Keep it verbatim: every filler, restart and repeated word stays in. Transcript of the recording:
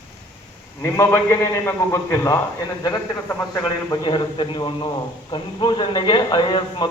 ನಿಮ್ಮ ಬಗ್ಗೆನೇ ನಿಮಗೂ ಗೊತ್ತಿಲ್ಲ, ಇನ್ನು ಜಗತ್ತಿನ ಸಮಸ್ಯೆಗಳೇನು ಬಗೆಹರಿಸ್ತೀರಿ ನೀವು ಅನ್ನೋ ಕನ್ಕ್ಲೂಷನ್ಗೆ I A S.